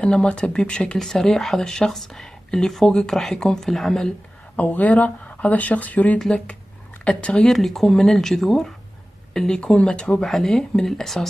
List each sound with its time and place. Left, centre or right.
0.0 s speech: centre
4.6 s speech: left
7.5 s speech: centre